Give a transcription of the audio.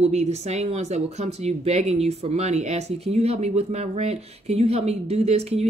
Will be the same ones that will come to you begging you for money, asking you, can you help me with my rent? Can you help me do this? Can you